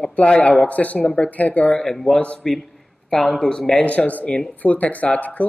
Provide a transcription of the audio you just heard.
Apply our accession number tagger, and once we found those mentions in full text article,